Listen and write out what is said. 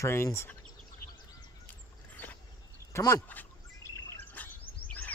Trains. Come on.